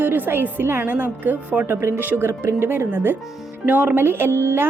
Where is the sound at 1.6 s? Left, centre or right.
Right.